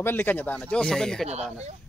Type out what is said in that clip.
Soben lekañ adana, jo soben lekañ adana.